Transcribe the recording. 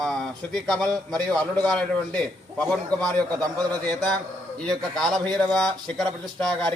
శృతి కమల్ మరియు అల్లుడు గారైనటువంటి పవన్ కుమార్ యొక్క దంపతుల చేత ఈ యొక్క కాలభైరవ శిఖర ప్రతిష్టా.